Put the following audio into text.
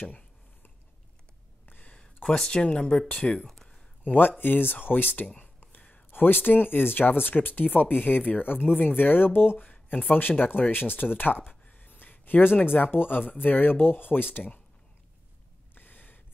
Question number 2. What is hoisting? Hoisting is JavaScript's default behavior of moving variable and function declarations to the top. Here's an example of variable hoisting.